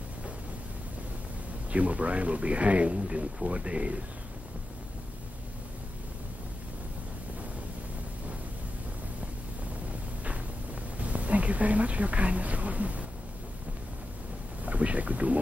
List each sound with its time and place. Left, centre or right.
1.7 s speech: right
10.2 s a sound: right
14.6 s speech: right